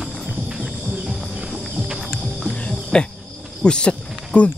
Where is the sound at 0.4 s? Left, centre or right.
Centre.